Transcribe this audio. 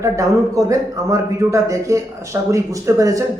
Download করবেন। আমার ভিডিওটা দেখে আশা করি বুঝতে পেরেছেন।